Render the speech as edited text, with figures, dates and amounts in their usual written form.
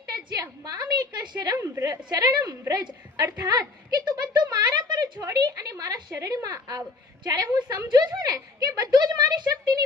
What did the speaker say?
પરિત્યજ્ય મામેક શરણમ વ્રજ, અર્થાત કે તું બધું મારા પર છોડી અને મારા શરણમાં આવ. જ્યારે હું સમજુ છું ને કે બધું જ મારી શક્તિની